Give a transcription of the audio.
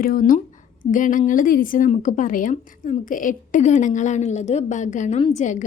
ഓരോന്നും ഗണങ്ങൾ തിരിച്ച് നമുക്ക് പറയാം. നമുക്ക് 8 ഗണങ്ങളാണുള്ളത്. ഭഗണം, ജഗണം.